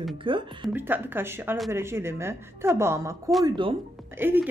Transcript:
Çünkü bir tatlı kaşığı aloe vera jelimi tabağıma koydum. Evi.